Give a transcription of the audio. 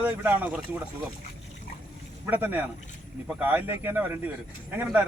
ഇവിടാണോ കുറച്ചും കൂടെ സുഖം? ഇവിടെ തന്നെയാണ്. ഇനിയിപ്പോ കായലിലേക്ക് തന്നെ വരേണ്ടി വരും. എങ്ങനെ?